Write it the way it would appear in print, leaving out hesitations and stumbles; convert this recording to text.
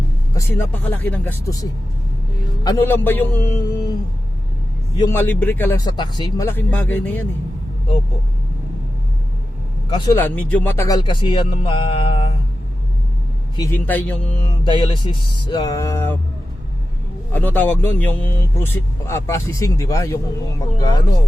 Kasi napakalaki ng gastos eh. Ano lang ba yung malibre ka lang sa taxi, malaking bagay na yan eh. Opo. Kaso lang, medyo matagal kasi yan hihintay yung dialysis, ano tawag nun, yung processing, di ba? Yung mag ano,